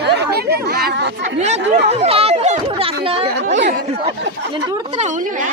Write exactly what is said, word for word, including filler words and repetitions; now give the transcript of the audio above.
నేను తుడుతున్నా. నేను తుడుతున్నా.